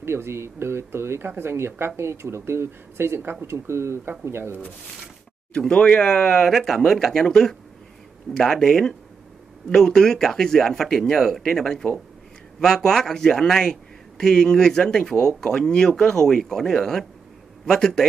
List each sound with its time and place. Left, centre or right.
0.0 s speech: right
3.4 s speech: right
5.7 s a man's voice: centre